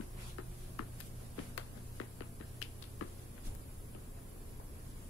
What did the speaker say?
(no speech)